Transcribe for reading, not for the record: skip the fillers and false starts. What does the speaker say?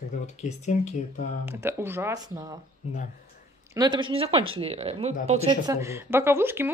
Когда вот такие стенки, это... Это ужасно. Да. Но это мы еще не закончили. Мы, Да, получается, боковушки мы.